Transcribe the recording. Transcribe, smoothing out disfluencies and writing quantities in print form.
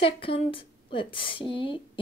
Second, let's see.